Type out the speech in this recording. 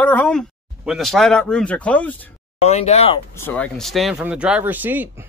Motorhome when the slide out rooms are closed? Find out. So I can stand from the driver's seat.